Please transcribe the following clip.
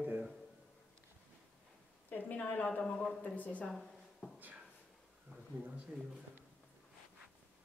Ei tea. Et mina elada oma korteris ei saa. Mina see ei ole.